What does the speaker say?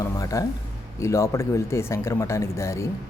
అన్నమాట. ఈ లోపలికి వెళ్తే శంకర మఠానికి దారి.